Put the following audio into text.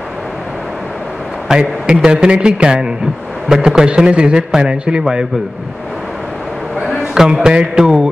It definitely can, but the question is, is it financially viable compared to